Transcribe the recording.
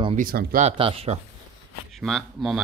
Viszontlátásra, és ma már.